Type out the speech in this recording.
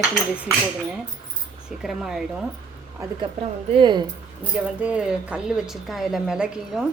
Whistle போடுங்க, சீக்கிரமாக ஆகிடும். அதுக்கப்புறம் வந்து இங்கே வந்து கல் வச்சுருக்கேன். அதில் மிளகையும்.